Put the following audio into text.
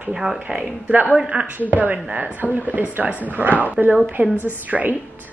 How it came. So that won't actually go in there. Let's have a look at this Dyson Corrale. The little pins are straight.